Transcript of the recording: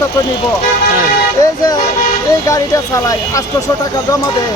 তো নিব। এই যে এই গাড়িটা চালাই 800 টাকা জমা দেয়।